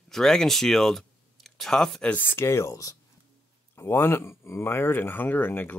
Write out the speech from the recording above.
Dragon Shield, tough as scales. One mired in hunger and neglect.